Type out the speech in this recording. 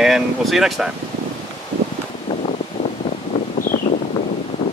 And we'll see you next time.